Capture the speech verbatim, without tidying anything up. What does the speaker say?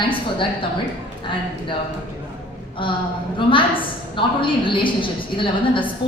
Thanks for that, Tamil. And romance not only in relationships, இதில் வந்து அந்த.